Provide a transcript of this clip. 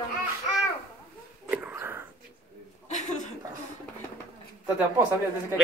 Estate a posto, via, desde que.